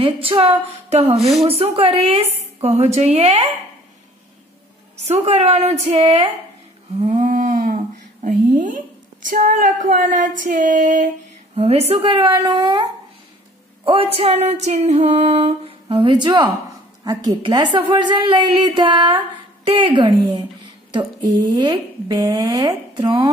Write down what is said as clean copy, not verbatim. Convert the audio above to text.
6. તો હવે હું શું કરીશ, કહો જોઈએ? શું કરવાનું છે? હા, અહીં 6 લખવાના છે. હવે શું કરવાનું? ઓછાનું ચિહ્ન. હવે જો આ કેટલા સફરજન લઈ લીધા તે ગણીએ તો 1, 2, 3.